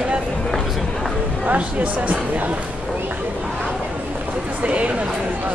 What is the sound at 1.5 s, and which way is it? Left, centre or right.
Speech, right.